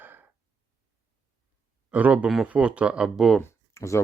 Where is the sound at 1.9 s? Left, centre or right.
Right.